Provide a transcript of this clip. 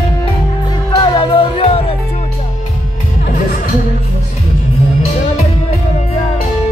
Italia, no llores, chucha. ¿Será que quiere colombiano?